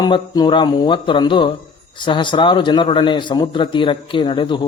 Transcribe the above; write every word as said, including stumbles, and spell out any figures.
ಹತ್ತೊಂಬತ್ತು ನೂರ ಮೂವತ್ತರಂದು ಸಹಸ್ರಾರು ಜನರೊಡನೆ ಸಮುದ್ರ ತೀರಕ್ಕೆ ನಡೆದು.